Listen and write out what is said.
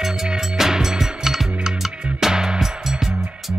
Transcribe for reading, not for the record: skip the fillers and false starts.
(no speech)